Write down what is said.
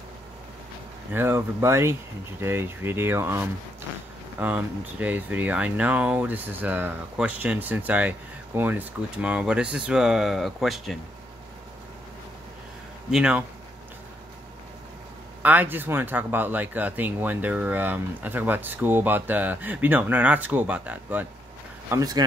Hello everybody, in today's video, I know this is a question since I going to school tomorrow, but this is a question. You know, I just want to talk about like a thing when they're, I talk about school, about the, no, not school about that, but I'm just gonna